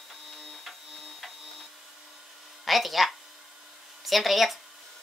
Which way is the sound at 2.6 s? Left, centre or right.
Centre.